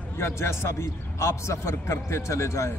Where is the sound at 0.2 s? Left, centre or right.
Left.